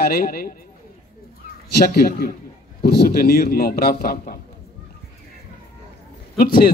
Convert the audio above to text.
Chacune pour soutenir nos braves femmes. Toutes ces